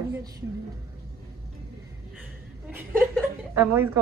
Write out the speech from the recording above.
Emily's going.